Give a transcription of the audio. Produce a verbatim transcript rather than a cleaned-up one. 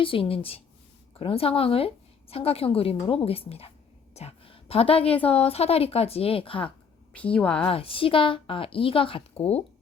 수 있는지 그런 상황을 삼각형 그림으로 보겠습니다. 자, 바닥에서 사다리까지의 각 B와 C가, 아, E가 같고.